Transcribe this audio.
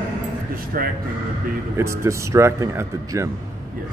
Distracting would be the word. It's distracting at the gym. Yes.